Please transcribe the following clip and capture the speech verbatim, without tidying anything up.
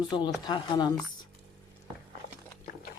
Olur tarhananız.